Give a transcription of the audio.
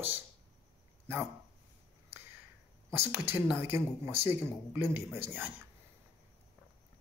Now masigqitheni nayo ke ngoku, masiye ke ngoku kule ndima yezinyanya.